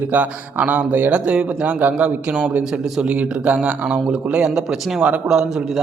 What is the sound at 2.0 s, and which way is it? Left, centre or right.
Speech, right.